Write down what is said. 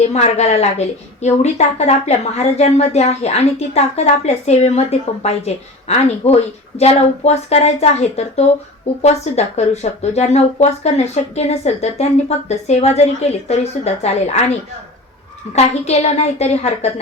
मार्गाला लागेल. एवढी ताकद आपल्या महाराजांमध्ये आहे आणि ती ताकद आपल्या सेवेमध्ये पण पाहिजे. आणि होय, ज्याला उपवास करायचा आहे तर तो उपवाससुद्धा करू शकतो. ज्यांना उपवास करणं शक्य नसेल तर त्यांनी फक्त सेवा जरी केली तरीसुद्धा चालेल आणि काही केलं नाही तरी हरकत नाही.